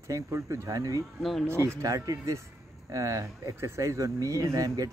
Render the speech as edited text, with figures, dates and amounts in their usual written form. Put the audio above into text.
Thankful to Jhanvi. No. She started this exercise on me and I am getting.